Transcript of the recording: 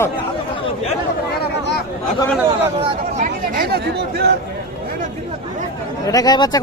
এটা গায়ে বাচ্চা।